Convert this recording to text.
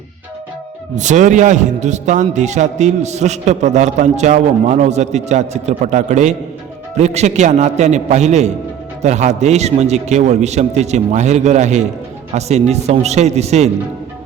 जर या हिंदुस्तान देशातील सृष्ट पदार्थांच्या व मानवजातीच्या चित्रपटाकडे प्रेक्षक या नात्याने पाहिले तर हा देश म्हणजे केवळ विषमतेचे माहेरघर आहे असे निःसंशय दिसेल.